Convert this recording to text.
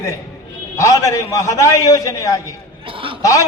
ಆದರೆ ಮಹದಾಯಿ ಯೋಜನೆಯಾಗಿ ತಾವು.